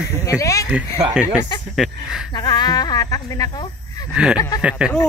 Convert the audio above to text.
Galing! Ayos. Nakahatak din ako.